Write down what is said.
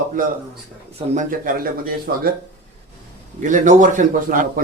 आपलं सन्मानच्या कार्यालयामध्ये स्वागत. गेल्या 9 वर्षांपासून आपण.